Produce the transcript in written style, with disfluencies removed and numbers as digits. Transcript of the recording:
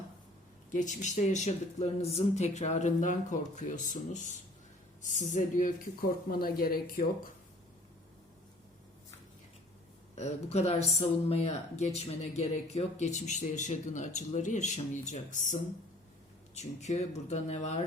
Geçmişte yaşadıklarınızın tekrarından korkuyorsunuz. Size diyor ki korkmana gerek yok. Bu kadar savunmaya geçmene gerek yok. Geçmişte yaşadığın acıları yaşamayacaksın. Çünkü burada ne var?